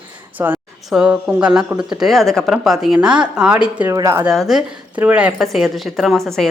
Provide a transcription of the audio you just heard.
So குங்கெல்லாம் கொடுத்துட்டு அதுக்கப்புறம் பார்த்தீங்கன்னா ஆடி திருவிழா, அதாவது திருவிழா எப்போ செய்யறது, சித்திரை மாதம் செய்யறது.